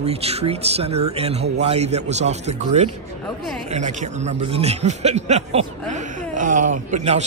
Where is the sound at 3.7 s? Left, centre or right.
Right.